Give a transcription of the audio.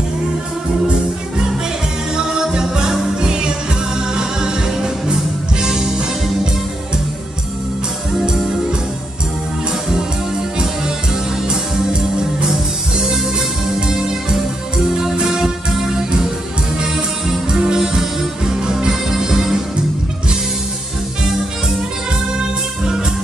ไปแอ่วจังหวัดเจียงฮาย